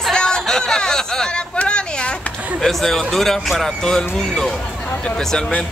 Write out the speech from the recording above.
De Honduras para Polonia. Desde Honduras para todo el mundo, especialmente.